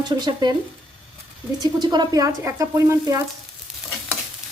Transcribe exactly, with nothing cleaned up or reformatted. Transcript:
সরিষার তেল। দিচ্ছি কুচি করা পেঁয়াজ, এক কাপ পরিমাণ পেঁয়াজ।